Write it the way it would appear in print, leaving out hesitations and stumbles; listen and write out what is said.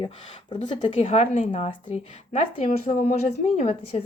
Про досить такий гарний настрій. Настрій, можливо, може змінюватися.